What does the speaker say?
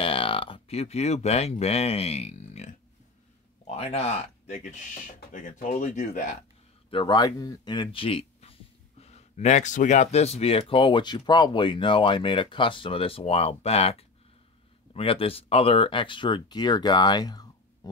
Pew pew bang bang. Why not? They can totally do that. They're riding in a Jeep. Next, we got this vehicle, which you probably know I made a custom of this a while back. We got this other extra gear guy.